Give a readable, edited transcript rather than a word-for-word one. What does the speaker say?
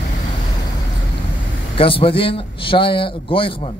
Господин Шая Гойхман.